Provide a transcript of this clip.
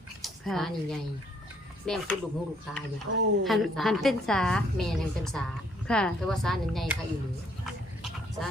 ค่ะ สานี่ใหญ่แนมสุดลูกหูลูกตาอยู่ หันเป็นสา แม่นเป็นสา ค่ะ แต่ว่าสานั้นใหญ่ค่ะอีหลีสา